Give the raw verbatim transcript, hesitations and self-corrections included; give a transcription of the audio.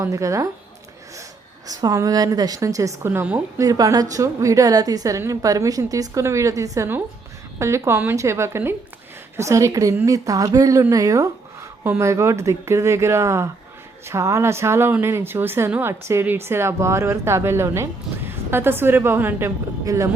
ఉంది కదా. స్వామివారిని దర్శనం చేసుకున్నాము. మీరు అనొచ్చు వీడియో ఎలా తీశారని. నేను పర్మిషన్ తీసుకున్న వీడియో తీశాను, మళ్ళీ కామెంట్ చేయబాకండి. చూసారు ఇక్కడ ఎన్ని తాబేళ్ళు ఉన్నాయో. ఓ my God, దగ్గర దగ్గర చాలా చాలా ఉన్నాయి. నేను చూశాను, అటు సైడ్ ఇటు సైడ్ ఆ బార్ వరకు తాబేళ్ళు ఉన్నాయి. తర్వాత సూర్యభవన్ టెంపుల్ వెళ్ళాము.